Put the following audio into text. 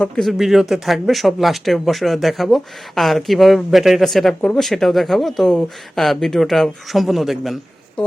সব কিছু ভিডিওতে থাকবে, সব লাস্টে বসে দেখাবো। আর কিভাবে ব্যাটারিটা সেট আপ করবো সেটাও দেখাবো। তো ভিডিওটা সম্পূর্ণ দেখবেন। তো।